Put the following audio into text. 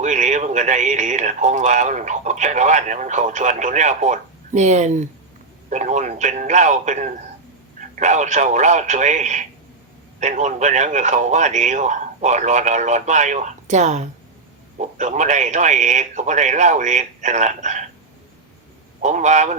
อีหลีมันก็ได้อีหลีน่ะผมว่ามันจักรวาลเนี่ยมันเข้าส่วนตัวเนี้ยโพด แม่น เป็นหุ่นเป็นเหล้าเป็นเหล้าเศร้าเหล้าสวย เป็นหุ่นเป็นหยังก็เข้ามาดีอยู่ออดหลอดออดหลอดมาอยู่ จ้า ก็ไม่ได้น้อยเอกก็ไม่ได้เล่าเอกนั่นแหละผมว่ามัน